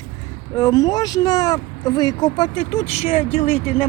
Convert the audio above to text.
Можна викопати, тут ще ділити не.